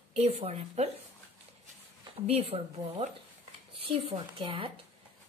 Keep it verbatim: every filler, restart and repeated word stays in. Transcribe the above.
A for apple, B for ball, C for cat.